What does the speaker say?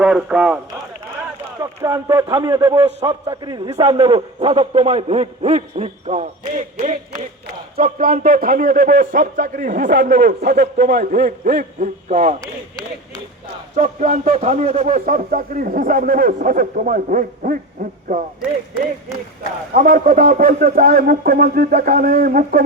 দরকার। চক্রান্ত থামিয়ে দেব, সব চাকরির হিসাব নেব, শাসক তোমায় ধিক ধিক ধিক্কার। চক্রান্ত থামিয়ে দেব, সব চাকরির হিসাব নেব, শাসক তোমায় ধিক ধিক ধিক্কার। চক্রান্ত থামিয়ে দেবো, সব চাকরির হিসাব নেব, শাসক তোমায় ধিক ধিক ধিক্কার। আমার কথা বলতে চায় মুখ্যমন্ত্রী দেখা নেই। মুখ্যমন্ত্রী।